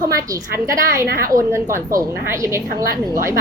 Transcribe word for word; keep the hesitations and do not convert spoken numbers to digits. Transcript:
เข้ามากี่คันก็ได้นะคะ โอนเงินก่อนส่งนะคะ EMX ครั้งละ ร้อย